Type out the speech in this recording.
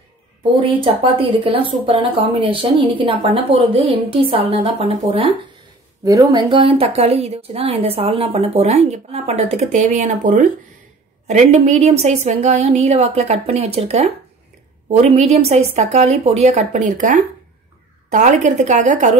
பூரி, சப்பாத்தி இதுக்கெல்லாம் சூப்பரான காம்பினேஷன். இன்னைக்கு நான் பண்ண போகிறது எம்டி சால்னா தான் பண்ண போகிறேன். வெறும் வெங்காயம், தக்காளி இதை வச்சு தான் நான் இந்த சால்னா பண்ண போகிறேன். இங்கே சால்னா பண்ணுறதுக்கு தேவையான பொருள் 2 மீடியம் சைஸ் வெங்காயம் நீல வாக்கில் கட் பண்ணி வச்சுருக்கேன். ஒரு மீடியம் சைஸ் தக்காளி பொடியாக கட் பண்ணியிருக்கேன். தாளிக்கிறதுக்காக.